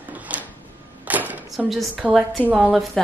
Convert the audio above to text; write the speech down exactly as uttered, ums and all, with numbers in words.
So I'm just collecting all of them.